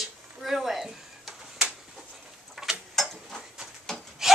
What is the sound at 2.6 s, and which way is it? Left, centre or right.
Tick-tock, centre.